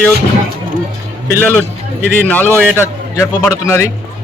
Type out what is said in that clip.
పిల్లలు ఇది 4వ ఏటా జరపబడుతున్నది.